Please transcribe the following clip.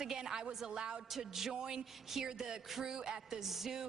Again, I was allowed to join here the crew at the zoo.